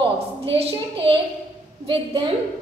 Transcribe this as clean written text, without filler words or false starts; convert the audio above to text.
Glacier take with them.